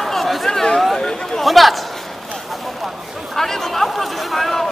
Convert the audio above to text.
선발! 다리 너무 앞으로 주지 마요.